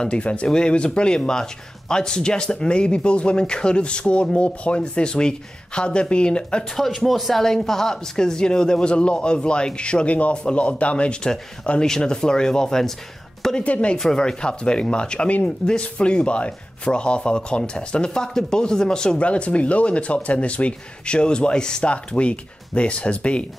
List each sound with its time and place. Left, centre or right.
0.0 s speech: left
6.8 s a woman's voice: centre
13.7 s speech: left
13.9 s speech: centre